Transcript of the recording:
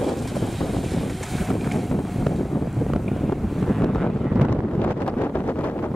(no speech)